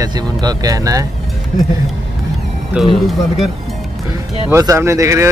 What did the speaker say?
ऐसे उनका कहना है। तो वो सामने देख रहे हो।